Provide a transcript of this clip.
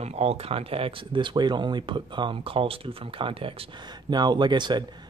All contacts. This way it'll only put calls through from contacts. Now, like I said,